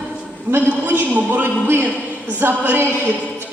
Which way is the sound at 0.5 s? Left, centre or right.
Right.